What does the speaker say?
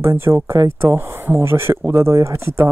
Będzie ok, to może się uda dojechać i tam.